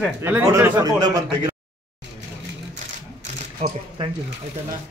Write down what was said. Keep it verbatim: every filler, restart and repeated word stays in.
Okay, thank you sir.